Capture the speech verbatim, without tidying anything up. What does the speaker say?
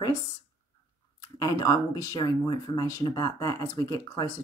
Press, and I will be sharing more information about that as we get closer.